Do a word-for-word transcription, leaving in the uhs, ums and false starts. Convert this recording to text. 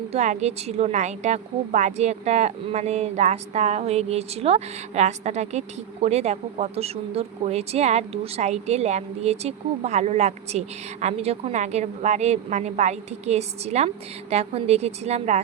কিন্তু আগে ছিল না। এটা খুব বাজে একটা মানে রাস্তা হয়ে গিয়েছিল। রাস্তাটাকে ঠিক করে দেখো কত সুন্দর করেছে, আর দু সাইডে ল্যাম্প দিয়েছে, খুব ভালো লাগছে। আমি যখন আগের বারে মানে বাড়ি থেকে এসেছিলাম তখন দেখেছিলাম।